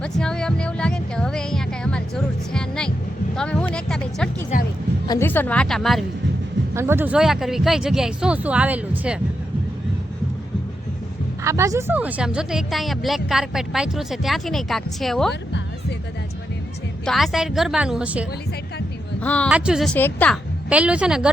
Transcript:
પછી હવે અમને એવું લાગે ને કે હવે અહીંયા કાંઈ અમારે જરૂર છે નહીં, તો અમે હું ને એકતા બે ચટકી જ આવી અને રિસોર્ટમાં આટા મારવી અને બધું જોયા કરવી કઈ જગ્યાએ શું શું આવેલું છે. આ બાજુ શું હશે? આમ જો તો એકતા અહીંયા બ્લેક કાર્પેટ પાથરું છે, ત્યાંથી નહીં કાંક છે હો. ગરબા હશે કદાચ, મને એમ છે. તો આ સાઈડ ગરબાનું હશે. ઓલી સાઈડ કાર્નિવલ. હા, સાચું જ હશે એકતા. પેલું છે ને.